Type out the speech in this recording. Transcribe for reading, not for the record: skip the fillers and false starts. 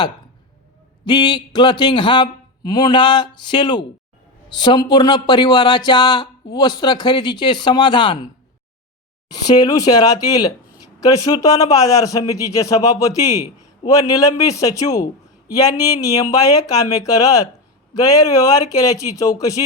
The clothing hub, Mondha, Selu. संपूर्ण परिवाराच्या वस्त्र खरेदीचे समाधान. सेलू शहरातील कृषी उत्पन्न बाजार समितीचे सभापती व निलंबित सचिव यांनी नियमबाह्य कामे करत गैरव्यवहार केल्याची चौकशी.